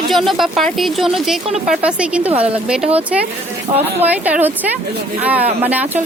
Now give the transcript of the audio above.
জন্য বা পার্টির জন্য যে কোনো পারপাসেই কিন্তু ভালো লাগবে। এটা হচ্ছে অফ হোয়াইট আর হচ্ছে মানে আঁচল।